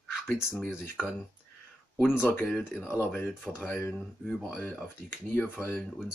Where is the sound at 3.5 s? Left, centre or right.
Centre.